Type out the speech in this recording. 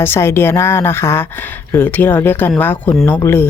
ไซเดียนานะคะ หรือที่เราเรียกกันว่าขนนกเหลื